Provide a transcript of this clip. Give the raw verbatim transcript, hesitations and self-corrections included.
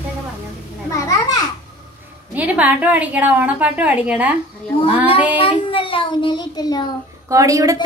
നീ ഒരു പാട്ട് പാടിക്കടാ, ഓണപ്പാട്ട് പാടിക്കടാ. മാവേലി ഊഞ്ഞലിട്ടല്ലോ. കൊടിയുടുത്ത്.